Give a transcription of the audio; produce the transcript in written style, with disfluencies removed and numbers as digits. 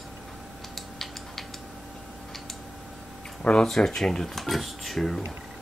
Or let's say I change it to just 2.